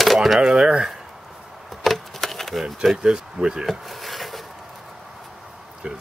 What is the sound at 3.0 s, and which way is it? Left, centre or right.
Speech, right.